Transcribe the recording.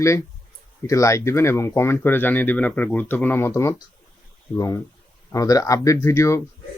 একটি লাইক দিবেন এবং কমেন্ট করে জানিয়ে দেবেন আপনার গুরুত্বপূর্ণ মতামত এবং আমাদের আপডেট ভিডিও।